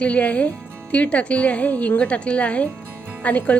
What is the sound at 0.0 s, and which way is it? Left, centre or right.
Speech, left.